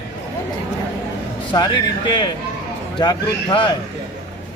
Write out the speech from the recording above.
સારી રીતે જાગૃત થાય.